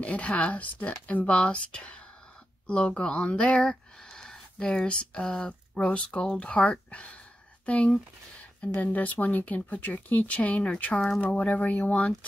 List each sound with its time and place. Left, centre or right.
0.0 s speech: left
4.1 s a sound: centre
4.8 s speech: centre
11.2 s speech: left